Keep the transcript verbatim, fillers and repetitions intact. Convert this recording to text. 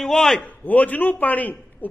હોય, હોજનું પાણી.